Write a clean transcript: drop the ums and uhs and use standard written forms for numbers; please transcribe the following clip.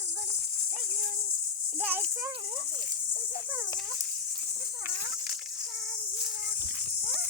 द्यायचं आहे. त्याचा भाव.